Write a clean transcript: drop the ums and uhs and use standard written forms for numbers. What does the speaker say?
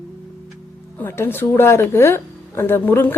Mutton சூடாக இருக்குது. அந்த முருங்கை.